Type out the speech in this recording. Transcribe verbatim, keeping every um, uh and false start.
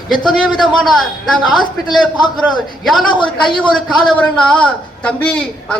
எத்தனையோ விதமான நாங்க ஹாஸ்பிட்டலே பார்க்கிறோம். ஏன்னா ஒரு கை ஒரு காலை வரும்னா, தம்பி நான்.